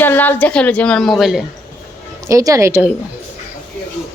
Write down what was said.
লাল দেখাইলো যে ওনার মোবাইলে, এইটার এইটা হইব।